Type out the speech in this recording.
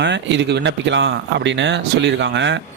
இதுக்கு விண்ணப்பிக்கலாம் அப்படின்னு சொல்லியிருக்காங்க.